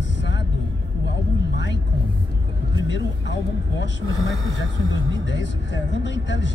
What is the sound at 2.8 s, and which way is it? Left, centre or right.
Vehicle, left.